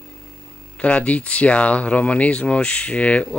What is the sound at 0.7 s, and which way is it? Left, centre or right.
Speech, left.